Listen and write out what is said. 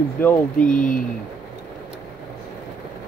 Build the